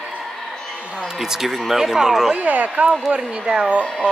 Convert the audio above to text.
It's giving Marilyn Monroe. E pa ovo je kao gornji deo.